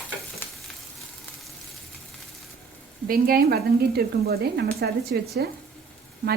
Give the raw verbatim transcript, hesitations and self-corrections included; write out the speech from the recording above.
வெங்காயம் வதங்கிட்டு இருக்கும்போதே நம்ம சதைச்சி வச்ச.